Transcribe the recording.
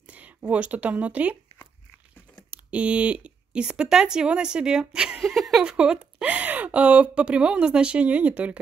Вот что там внутри. И испытать его на себе. Вот. По прямому назначению и не только.